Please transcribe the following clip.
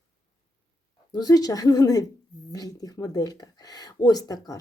Ну, звичайно, не в літніх модельках. Ось така.